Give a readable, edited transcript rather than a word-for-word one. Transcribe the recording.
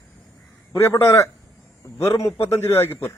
പ്രിയപ്പെട്ടവരെ, വെറും 35 രൂപയ്ക്ക്.